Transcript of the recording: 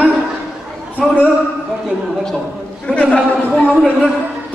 Sao được? Có chân hơi cụt. Có chân hơi cụt cũng không được nữa.